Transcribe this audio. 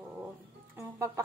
Ang